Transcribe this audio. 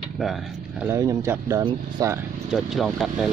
បាទឥឡូវខ្ញុំចាប់ដើមសាកចុចឆ្លងកាត់។